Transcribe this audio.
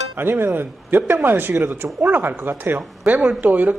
아니면 몇백만 원씩이라도 좀 올라갈 것 같아요. 매물도 이렇게.